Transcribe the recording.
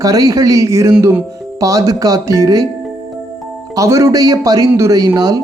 கரைகளில் இருந்தும் பாதுகாத்தீரே. அவருடைய பரிந்துரையினால்.